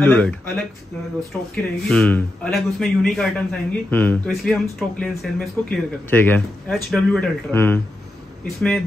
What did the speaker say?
अलग स्टॉक की रहेगी, अलग उसमें यूनिक आइटम्स आएंगी, तो इसलिए हम stock clearance sale में इसको क्लियर कर रहे हैं। ठीक है। HW8 ultra, इसमें।